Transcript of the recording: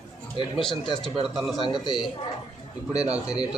Admission test పెడుతున్న సంగతి ఇప్పుడే నాకు తెలియటం.